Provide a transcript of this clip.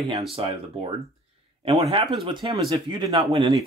Hand side of the board. And what happens with him is if you did not win anything,